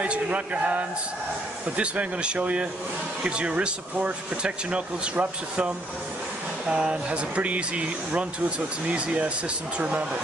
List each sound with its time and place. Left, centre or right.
0.0 s speech: right
6.8 s speech: right